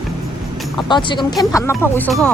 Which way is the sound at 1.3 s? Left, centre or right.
Centre.